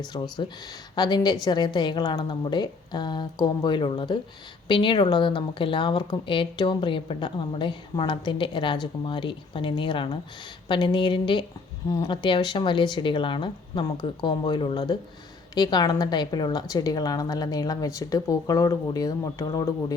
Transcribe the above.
Rose, അതിന്റെ ചെറിയ തൈകളാണ് നമ്മുടെ കോംബോയിലുള്ളത്. പിന്നീടുള്ളത് നമുക്കെല്ലാവർക്കും ഏറ്റവും പ്രിയപ്പെട്ട നമ്മുടെ മണത്തിന്റെ രാജകുമാരി പനിനീറാണ്. പനിനീരിന്റെ അത്യാവശ്യം വലിയ ചെടികളാണ് നമുക്ക് കോംബോയിലുള്ളത്. ഈ കാണുന്ന ടൈപ്പിലുള്ള ചെടികളാണ്. നല്ല നീളം വെച്ചിട്ട് പൂക്കളോട് കൂടിയതും മൊട്ടുകളോട് കൂടിയതും.